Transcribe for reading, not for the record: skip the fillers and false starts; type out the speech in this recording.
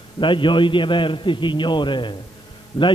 La gioia di averti, Signore, la